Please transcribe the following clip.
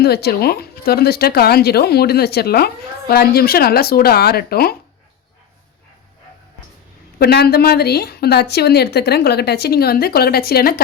வச்சுருவோம். திறந்து வச்சுட்டா காஞ்சிரும். மூடி வச்சிடலாம். ஒரு 5 நிமிஷம் நல்லா சூடாக ஆறட்டும். இப்போ நான் இந்த மாதிரி அந்த அச்சு வந்து எடுத்துக்கிறேன். கொழுக்கட்டை அச்சு. நீங்கள் வந்து கொழுக்கட்டை அச்சு இல்லைன்னா